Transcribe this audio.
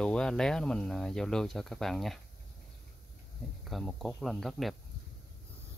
Lé mình giao lưu cho các bạn nha. Coi một cốt lên rất đẹp.